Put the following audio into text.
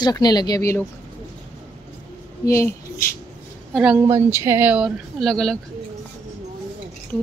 रखने लगे अब ये लोग। ये रंगमंच है और अलग अलग।